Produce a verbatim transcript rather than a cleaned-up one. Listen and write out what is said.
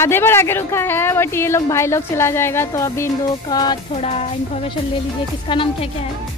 आधे पर आके रुका है, बट ये लोग भाई लोग चला जाएगा। तो अभी इन लोगों का थोड़ा इन्फॉर्मेशन ले लीजिए, किसका नाम क्या क्या है।